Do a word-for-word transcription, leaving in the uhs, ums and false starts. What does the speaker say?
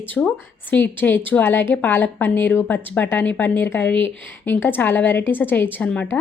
Sweet చేయొచ్చు, అలాగే పాలక్ పన్నీరు, పచ్చి బఠానీ పన్నీర్ కర్రీ, ఇంకా చాలా వెరైటీస్ చేయొచ్చు అనమాట.